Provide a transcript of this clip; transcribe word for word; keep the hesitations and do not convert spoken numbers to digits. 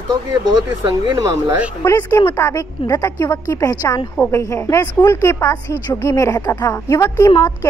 तो कि ये बहुत ही संगीन मामला है। पुलिस के मुताबिक मृतक युवक की पहचान हो गई है। वह स्कूल के पास ही झुग्गी में रहता था। युवक की मौत के।